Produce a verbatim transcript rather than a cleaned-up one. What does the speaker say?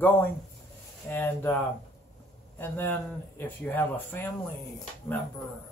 Going. And, uh, and then if you have a family member.